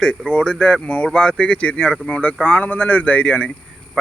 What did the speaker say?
റോഡിന്റെ മുകൾ ഭാഗത്തേക്ക് ചെരിഞ്ഞ് കിടക്കുന്നതുകൊണ്ട് കാണുമ്പോൾ തന്നെ ഒരു ധൈര്യമാണ്.